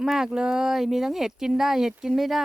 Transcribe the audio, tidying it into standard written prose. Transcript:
มากเลย มีทั้งเห็ดกินได้เห็ดกินไม่ได้